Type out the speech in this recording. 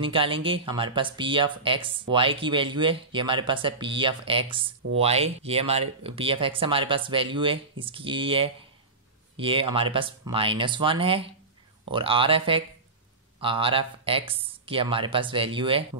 निकालेंगे। हमारे पास P of x Y की वैल्यू है, ये हमारे पास है P of x Y, ये हमारे P of x हमारे पास वैल्यू है इसकी है, ये हमारे पास -1 है और R of x की हमारे पास वैल्यू है।